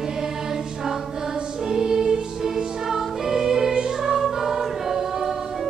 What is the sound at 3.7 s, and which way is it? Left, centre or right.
Music, right.